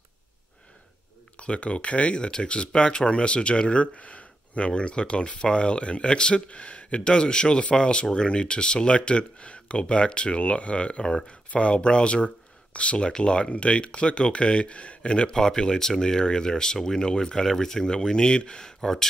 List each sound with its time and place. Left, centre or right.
1.3 s speech: left; by 19.0 s centre